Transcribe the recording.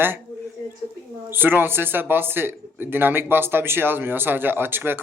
Surround sese bas, dinamik basta bir şey yazmıyor. Sadece açık ve